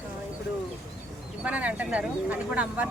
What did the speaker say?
ఇప్పుడు ఇవ్వనని అంటున్నారు. అది కూడా అమ్మవారి.